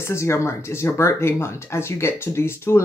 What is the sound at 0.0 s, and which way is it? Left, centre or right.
Speech, left.